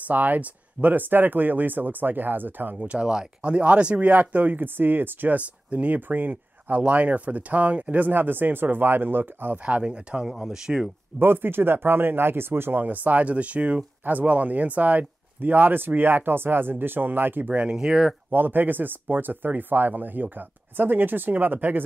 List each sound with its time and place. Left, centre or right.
0.1 s speech: right
2.8 s speech: right
5.7 s speech: right
5.9 s speech: right
8.0 s speech: right
9.7 s speech: right
10.2 s speech: centre
11.1 s speech: right
12.8 s speech: right
14.0 s speech: right
17.6 s speech: right
18.3 s speech: right